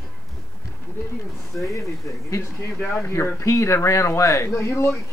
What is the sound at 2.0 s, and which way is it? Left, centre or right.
Speech, left.